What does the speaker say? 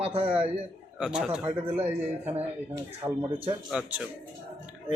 মাথা ইয়ে, মাথা ফাটে দিলে, এই এইখানে এখানে ছাল মরেছে। আচ্ছা।